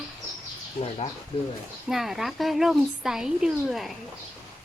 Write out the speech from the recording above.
น่ารักด้วย น่ารักและร่มใสด้วย